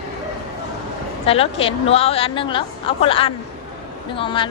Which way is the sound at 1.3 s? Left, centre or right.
Centre.